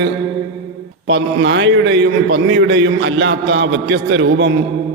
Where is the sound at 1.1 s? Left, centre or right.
Right.